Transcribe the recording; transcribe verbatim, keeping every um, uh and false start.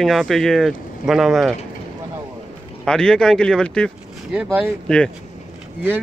यहाँ पे ये बना हुआ है। बना हुआ है। और ये कहाँ के लिए लतीफ़? ये भाई ये ये।